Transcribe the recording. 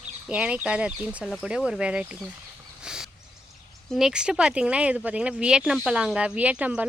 யானைக்காது அத்தின்னு சொல்லக்கூடிய ஒரு வெரைட்டிங்க. நெக்ஸ்ட்டு பார்த்தீங்கன்னா இது பார்த்தீங்கன்னா வியட்நாம் பழங்க. வியட்நாம் பழம்.